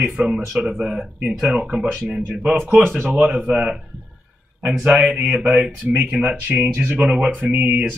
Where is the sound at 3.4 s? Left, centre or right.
Right.